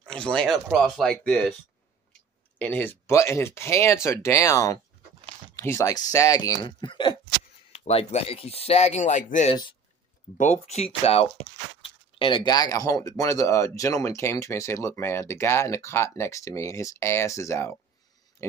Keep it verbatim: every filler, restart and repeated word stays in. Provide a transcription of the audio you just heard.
He's laying across like this, and his butt and his pants are down. He's like sagging, like, like he's sagging like this, both cheeks out. And a guy, a home, one of the uh, gentlemen came to me and said, "Look, man, the guy in the cot next to me, his ass is out." And